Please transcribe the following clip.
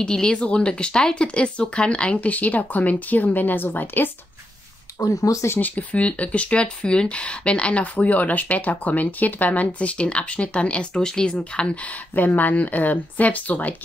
Die Leserunde gestaltet ist, so kann eigentlich jeder kommentieren, wenn er soweit ist, und muss sich nicht gestört fühlen, wenn einer früher oder später kommentiert, weil man sich den Abschnitt dann erst durchlesen kann, wenn man selbst soweit